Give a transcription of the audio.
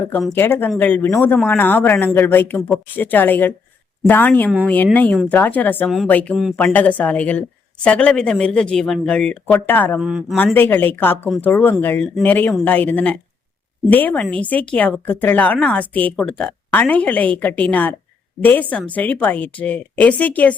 இருக்கும் கேடகங்கள், வினோதமான ஆபரணங்கள் வைக்கும் பொக்கிஷசாலைகள், தானியமும் எண்ணெயும் திராட்சரசமும் வைக்கும் பண்டகசாலைகள், சகலவித மிருக ஜீவன்கள், கொட்டாரம், மந்தைகளை காக்கும் தொழுவங்கள் நிறைய உண்டாயிருந்தன. தேவன் எசேக்கியாவுக்கு திரளான ஆஸ்தியை கொடுத்தார். அணைகளை கட்டினார். தேசம் செழிப்பாயிற்று. எசேக்கியா.